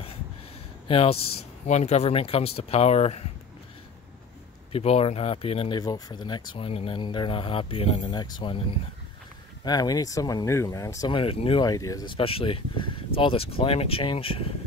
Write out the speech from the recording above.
You know, one government comes to power, people aren't happy, and then they vote for the next one, and then they're not happy, and then the next one. And man, we need someone new, man. Someone with new ideas, especially with all this climate change.